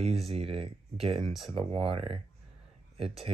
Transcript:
Easy to get into the water. It